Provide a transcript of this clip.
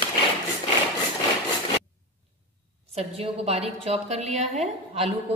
सब्जियों को बारीक चॉप कर लिया है। आलू को